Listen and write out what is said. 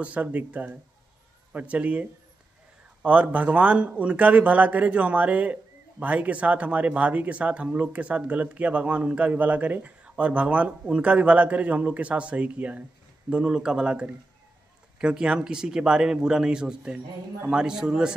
सब दिखता है। पर चलिए, और भगवान उनका भी भला करे जो हमारे भाई के साथ, हमारे भाभी के साथ, हम लोग के साथ गलत किया, भगवान उनका भी भला करे, और भगवान उनका भी भला करे जो हम लोग के साथ सही किया है। दोनों लोग का भला करे, क्योंकि हम किसी के बारे में बुरा नहीं सोचते हैं। हमारी शुरू से।